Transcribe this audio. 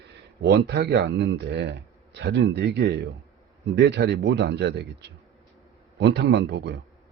원탁에 앉는데 자리는 4개예요. 네 자리 모두 앉아야 되겠죠. 원탁만 보고요.